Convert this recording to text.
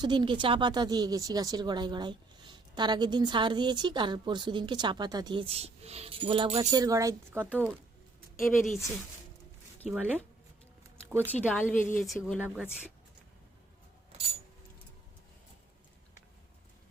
দিনকে চা পাতা দিয়ে গেছি গাছের গোড়ায় গোড়ায়। তার আগের দিন সার দিয়েছি, আর পরশু দিনকে চা পাতা দিয়েছি। গোলাপ গাছের গোড়ায় কত এ বেরিয়েছে, কি বলে, কচি ডাল বেরিয়েছে গোলাপ গাছে।